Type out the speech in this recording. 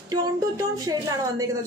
Tone to tone ഷെയ്ഡിലാണ് വന്നിരിക്കുന്നത്.